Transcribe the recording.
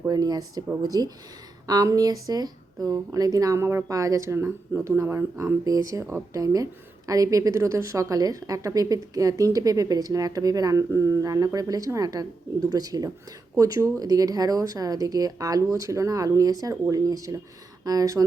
করে নিয়ে আসছে প্রভুজি। আম নিয়ে এসছে, তো অনেকদিন আম আবার পাওয়া যাচ্ছিলো না, নতুন আবার আম পেয়েছে অফ টাইমের। আর এই পেঁপে দুটো তো সকালের, একটা পেঁপে, তিনটে পেঁপে পেরেছিলাম, একটা পেঁপে রান্না করে ফেলেছিলাম আর একটা দুটো ছিল। কচু, এদিকে ঢ্যাঁড়স, আর ওদিকে আলুও ছিল না, আলু নিয়ে এসেছে আর ওল নিয়ে এসেছিলো। আর।